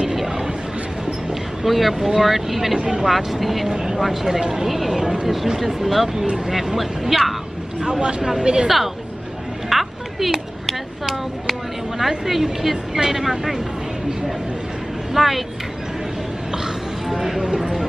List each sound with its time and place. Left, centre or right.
1.6 s speech: centre
3.7 s speech: centre
5.0 s speech: right
5.6 s speech: centre
7.8 s speech: right
8.6 s speech: centre
9.7 s a sound: centre
12.0 s speech: centre
15.1 s speech: centre
17.1 s speech: centre